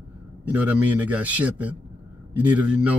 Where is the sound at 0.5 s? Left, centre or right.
Centre.